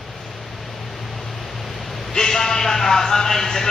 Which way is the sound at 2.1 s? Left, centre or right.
Centre.